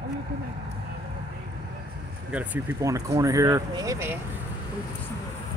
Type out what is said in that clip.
We got a few people in the corner here. Maybe.